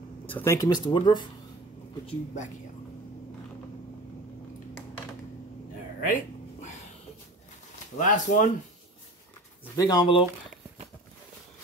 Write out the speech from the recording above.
So thank you, Mr. Woodruff. I'll put you back here. All right. The last one is a big envelope.